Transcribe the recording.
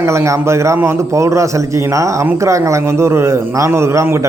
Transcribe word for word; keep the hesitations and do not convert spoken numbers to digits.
கிழங்கு ஐம்பது கிராம் வந்து பவுடராக சலிச்சிங்கன்னா அமுக்குறாங்கிழங்கு வந்து ஒரு நானூறு கிராம் கிட்ட.